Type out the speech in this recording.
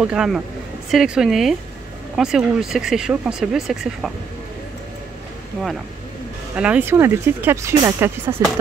Programme sélectionné. Quand c'est rouge, c'est que c'est chaud. Quand c'est bleu, c'est que c'est froid. Voilà. Alors ici, on a des petites capsules à café. Ça, c'est